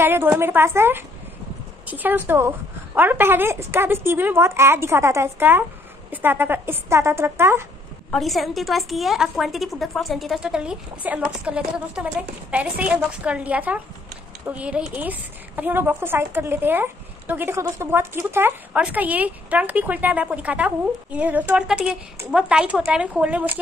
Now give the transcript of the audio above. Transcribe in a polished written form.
दोनों मेरे पास है, ठीक है दोस्तों। और पहले इसका इस टीवी में बहुत ऐड दिखाता था इसका, इस टाटा ट्रक का। और ये सेंटी टॉयज की है, अब quantity product from Santi toys. तो चलिए इसे अनबॉक्स कर लेते हैं। तो दोस्तों मैंने पहले से ही अनबॉक्स कर लिया था। तो ये रही एस। अभी हम लोग बॉक्स को साइड कर लेते हैं। तो ये देखो दोस्तों बहुत क्यूट है और इसका ये ट्रंक भी खुलता है, मैं आपको दिखाता हूँ। ये दोस्तों, और इसका ये बहुत टाइट होता है, मैं खोलने मुश्किल।